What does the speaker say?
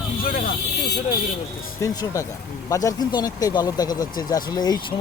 300 টাকা। 300 টাকা। বাজার কিন্তু অনেকটাই ভালো দেখা যাচ্ছে যে আসলে এই সময়।